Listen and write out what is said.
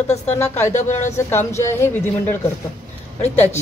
असताना कायदा बनवण्याचं काम जे आहे हे विधिमंडळ करतं आणि त्याची.